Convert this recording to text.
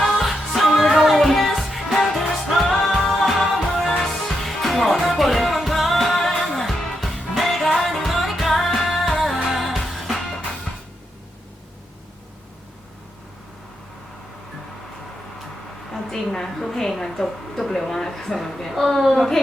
หล่อทุกคนเลย เอาจริงนะคือเพลงมันจบจบเร็วมากสำหรับเนี่ย เออ แล้วเพลง